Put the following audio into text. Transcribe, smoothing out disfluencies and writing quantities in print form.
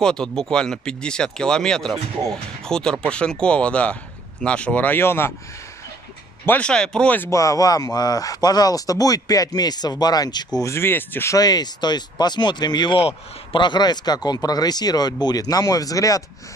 Тут буквально 50 километров. Хутор Пашенкова, да, нашего района. Большая просьба вам, пожалуйста, будет 5 месяцев баранчику, взвесьте 6, то есть посмотрим его прогресс, как он прогрессировать будет. На мой взгляд,